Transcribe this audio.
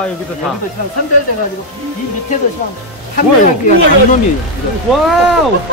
여기도 다. 여기도 시방 선별돼가지고 이 밑에도 시방 판매하기 위한 암놈이에요. 와우.